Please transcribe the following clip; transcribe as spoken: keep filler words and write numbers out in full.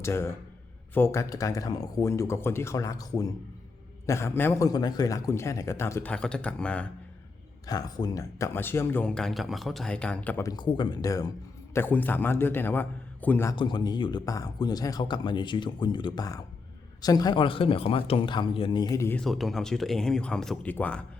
เจอ โฟกัสกับการกระทำของคุณอยู่กับคนที่เขารักคุณ นะครับแม้ว่าคนคนนั้นเคยรักคุณแค่ไหนก็ตามสุดท้ายเขาจะกลับมา หาคุณนะกลับมาเชื่อมโยงกันกลับมาเข้าใจกันกลับมาเป็นคู่กันเหมือนเดิม แต่คุณสามารถเลือกได้นะว่า คุณรักคนคนนี้อยู่หรือเปล่า คุณจะให้เขากลับมาในชีวิตของคุณอยู่หรือเปล่า ฉันไพ่ Oracle หมายความว่าจงทำเดือนนี้ให้ดีที่สุดจงทำชีวิตตัวเองให้มีความสุขดีกว่า